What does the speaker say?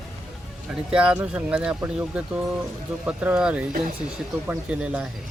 आणि त्या अनुषंगाने आपण योग्य तो जो पत्रव्यवहार एजन्सीशी तो पण केलेला आहे.